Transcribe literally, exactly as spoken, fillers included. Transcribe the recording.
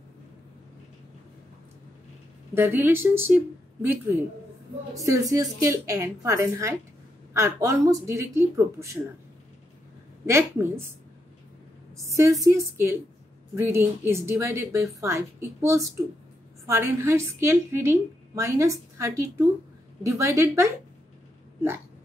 The relationship between Celsius scale and Fahrenheit are almost directly proportional. That means Celsius scale reading is divided by five equals to Fahrenheit scale reading minus thirty-two divided by nine.